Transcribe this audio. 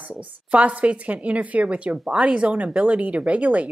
Phosphates can interfere with your body's own ability to regulate